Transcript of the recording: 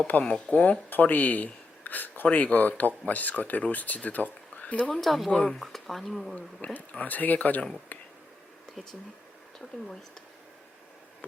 밥 먹고 커리 이거 duck 맛있을 것 같아. Roasted duck. 근데 혼자 뭘 그렇게 많이 먹으려고 그래? 아, 세 개까지만 먹게. 돼지네. 저긴 뭐 있어?